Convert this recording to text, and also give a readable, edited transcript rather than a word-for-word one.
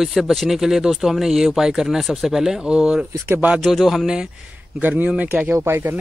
इससे बचने के लिए दोस्तों हमने ये उपाय करना है सबसे पहले, और इसके बाद जो जो हमने गर्मियों में क्या क्या उपाय करने।